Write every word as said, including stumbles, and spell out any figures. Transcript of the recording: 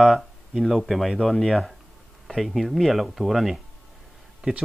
In lo pe mai dawn nia, theihnghilh miah loh tur a ni. Tichuan.